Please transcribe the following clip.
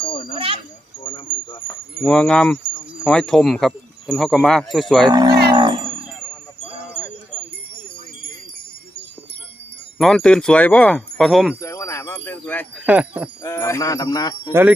งัวงามห้อยทมครับเป็นเขาก็มาสวยๆ นอนตื่นสวยบ่พอทม สวยว่าหนานอนตื่นสวย ดำหน้าดำหน้า แล้ว